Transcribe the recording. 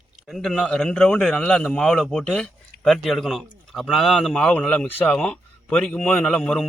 ரெண்டு ரவுண்டு நல்லா அந்த மாவில் போட்டு பரட்டி எடுக்கணும். அப்படின்னா தான் அந்த மாவு நல்லா மிக்ஸ் ஆகும். பொரிக்கும் போது நல்லா மொறு.